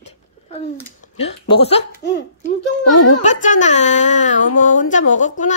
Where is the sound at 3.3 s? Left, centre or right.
Left.